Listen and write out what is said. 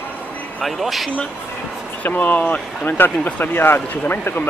A Hiroshima siamo entrati in questa via decisamente commerciale.